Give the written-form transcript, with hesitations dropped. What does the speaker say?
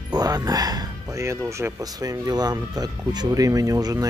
Ладно, поеду уже по своим делам. И так кучу времени уже на